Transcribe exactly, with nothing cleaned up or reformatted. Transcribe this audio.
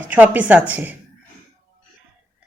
ছ পিস আছে।